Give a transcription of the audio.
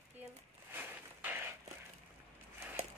Mungkin.